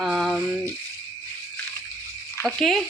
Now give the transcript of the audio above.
Okay.